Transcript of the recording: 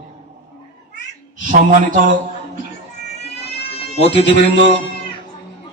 সম্মানিত অতিথিবৃন্দ।